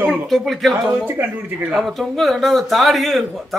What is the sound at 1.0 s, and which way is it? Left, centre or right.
Speech, right.